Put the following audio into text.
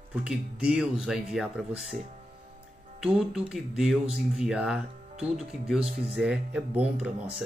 Porque Deus vai enviar para você. Tudo que Deus enviar, tudo que Deus fizer é bom para a nossa